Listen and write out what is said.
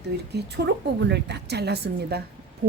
또 이렇게 초록 부분을 딱 잘랐습니다.